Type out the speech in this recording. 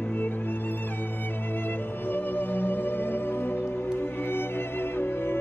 (no speech)